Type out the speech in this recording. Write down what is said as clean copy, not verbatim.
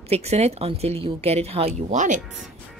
Fixing it until you get it how you want it.